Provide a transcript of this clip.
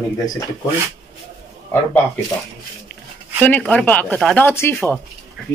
ده يا ست الكل أربع قطع. تونيك أربع قطع، ده قطيفة.